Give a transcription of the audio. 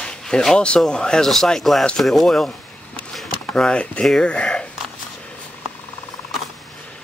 It also has a sight glass for the oil right here.